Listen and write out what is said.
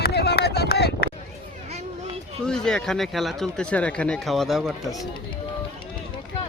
ওই যে এখানে খেলা চলতেছে আর এখানে খাওয়া দাওয়া করতেছে।